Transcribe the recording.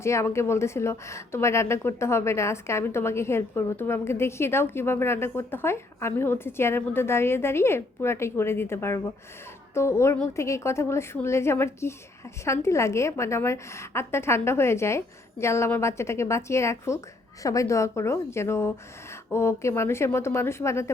যে আমাকে বলতেছিল তোমার রান্না করতে হবে না, আজকে আমি তোমাকে হেল্প করবো, তুমি আমাকে দেখিয়ে দাও কীভাবে রান্না করতে হয়, আমি হচ্ছে চেয়ারের মধ্যে দাঁড়িয়ে দাঁড়িয়ে পুরাটাই করে দিতে পারবো। তো ওর মুখ থেকে এই কথাগুলো শুনলে যে আমার কি শান্তি লাগে, মানে আমার আত্মা ঠান্ডা হয়ে যায় যে আল্লাহ আমার বাচ্চাটাকে বাঁচিয়ে রাখুক। সবাই দোয়া করো যেন ওকে মানুষের মতো মানুষ বানাতে।